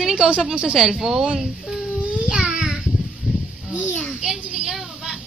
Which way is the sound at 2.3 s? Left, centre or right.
Right.